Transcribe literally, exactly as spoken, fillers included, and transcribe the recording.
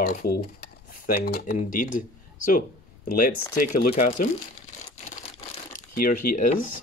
Powerful thing indeed. So let's take a look at him. Here he is.